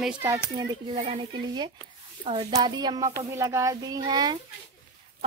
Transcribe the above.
Start किए हैं देखिए लगाने के लिए, और दादी अम्मा को भी लगा दी हैं।